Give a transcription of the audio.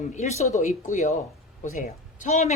일소도 입고요. 보세요. 처음에.